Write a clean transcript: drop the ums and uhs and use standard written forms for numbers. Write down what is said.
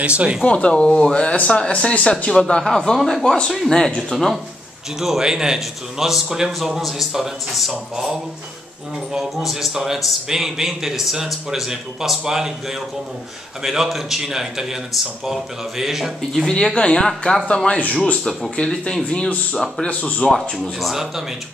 É isso aí. Me conta, essa iniciativa da Havan é um negócio inédito, não? Didu, é inédito. Nós escolhemos alguns restaurantes em São Paulo, alguns restaurantes bem, bem interessantes. Por exemplo, o Pasquale ganhou como a melhor cantina italiana de São Paulo pela Veja. E deveria ganhar a carta mais justa, porque ele tem vinhos a preços ótimos lá. Exatamente.